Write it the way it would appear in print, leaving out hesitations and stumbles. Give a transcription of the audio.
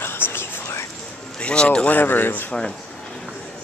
I was looking for. I actually don't have Well, whatever, any. it's fine.